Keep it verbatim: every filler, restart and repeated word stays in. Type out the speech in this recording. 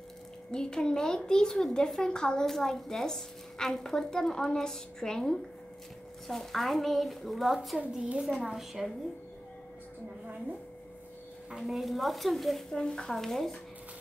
You can make these with different colors like this and put them on a string. So I made lots of these and I'll show you just in a moment. I made lots of different colors.